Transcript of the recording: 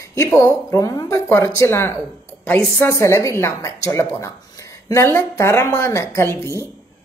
இப்போ ரொம்ப குறைச்சலா பைசா செலவில்லாம சொல்ல போனா நல்ல தரமான கல்வி.